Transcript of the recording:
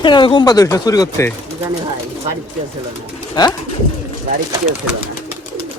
কোন বাদ চুরি করতে? জানি ভাই, বাড়িতে কেউ ছিল না। হ্যাঁ, বাড়িতে কেউ ছিল না।